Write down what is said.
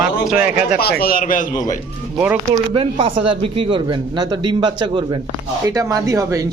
মাত্র 1000 টাকা। 5000 বেচবো ভাই। বড় করবেন 5000 বিক্রি করবেন, নয়তো ডিম বাচ্চা করবেন। এটা মাদি হবে।